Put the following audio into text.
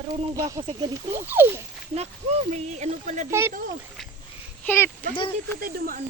Marunong ba ako sa ganito? Naku, may ano pala dito. Help. Bakit dito tayo dumaan?